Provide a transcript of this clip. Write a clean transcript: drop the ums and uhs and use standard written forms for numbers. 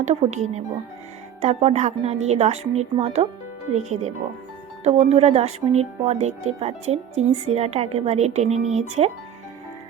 মতো ফুটিয়ে নেব। তারপর ঢাকনা দিয়ে 10 মিনিট মতো রেখে দেব। তো বন্ধুরা, 10 মিনিট পর দেখতে পাচ্ছেন চিনির শিরাটা একেবারে টেনে নিয়েছে।